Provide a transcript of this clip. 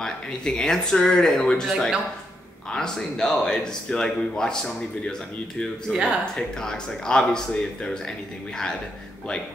Anything answered? And we're just like, nope. Honestly, no. I just feel like we watched so many videos on YouTube, so many TikToks. Like, obviously, if there was anything we had like